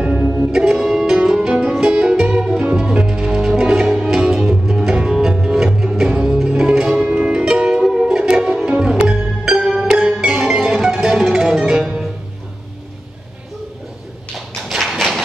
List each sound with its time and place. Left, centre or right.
0.2 s music: right
0.5 s music: centre
9.5 s music: centre
14.6 s tap: centre